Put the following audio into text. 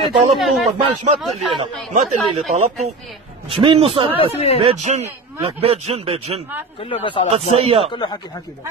طالبته، طب معلش ما تقول لي أنا، ما تقول لي اللي طالبته. مش مين مصاب؟ بيت جن، لك بيت جن، بيت جن. كله بس على قدسية. كله حكي حكي.